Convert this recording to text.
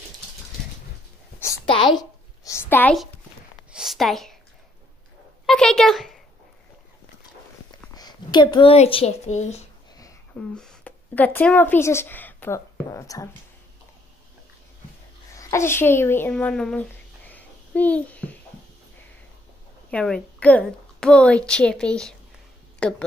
Stay, stay, stay. Okay, go. Good boy, Chippy. I've got two more pieces, but not time. I'll just show you eating one normally. Wee. You're a good boy, Chippy. Good boy.